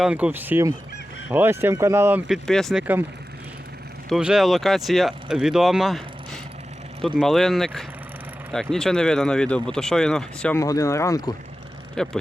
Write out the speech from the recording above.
Ранку всім гостям каналам, підписникам. Тут вже локація відома. Тут малинник. Так, нічого не видно на відео, бо то щойно 7 година ранку. Я.